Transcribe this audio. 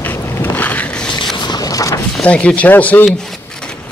Thank you, Chelsea.